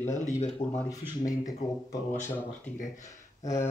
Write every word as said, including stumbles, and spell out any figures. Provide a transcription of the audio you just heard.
Liverpool, ma difficilmente Klopp lo lascerà partire. Eh,